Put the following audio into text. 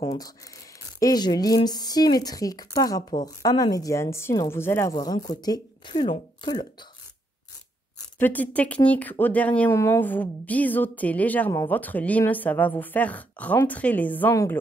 Contre. Et je lime symétrique par rapport à ma médiane, sinon vous allez avoir un côté plus long que l'autre. Petite technique, au dernier moment, vous biseautez légèrement votre lime, ça va vous faire rentrer les angles.